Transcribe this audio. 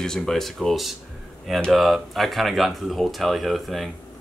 Using bicycles, and I kind of gotten through the whole Tallyho thing.